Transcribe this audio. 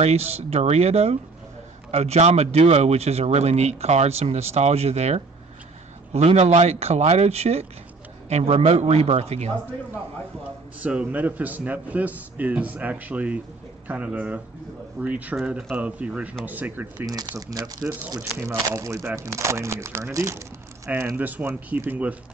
Race Dorito, Ojama Duo, which is a really neat card, some nostalgia there. Lunalight Kaleido Chick, and Remote Rebirth again. So Metaphys Nephthys is actually kind of a retread of the original Sacred Phoenix of Nephthys, which came out all the way back in Flaming Eternity. And this one keeping with